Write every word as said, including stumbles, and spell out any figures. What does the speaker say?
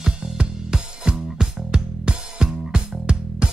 (no speech)